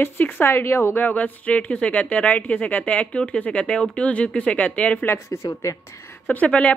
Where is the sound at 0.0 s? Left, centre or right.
Left.